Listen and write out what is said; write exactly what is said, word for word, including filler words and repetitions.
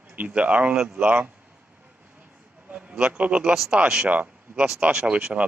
Idealne dla... Dla kogo? Dla Stasia. Dla Stasia by się nadało.